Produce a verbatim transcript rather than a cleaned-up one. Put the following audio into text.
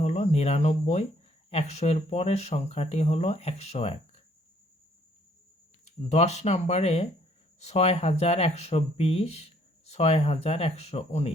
হলো নিরানব্বই, একশো এর পরের সংখ্যাটি হলো একশো এক। দশ নম্বরে ছয় হাজার একশো বিশ, ছয় হাজার একশো উনিশ।